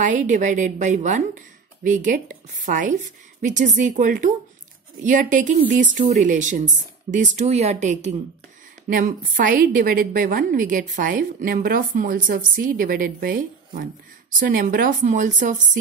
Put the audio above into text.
5 divided by 1, we get 5, which is equal to, you are taking these two relations. These two you are taking. 5 divided by 1, we get 5. Number of moles of C divided by 1. So number of moles of C.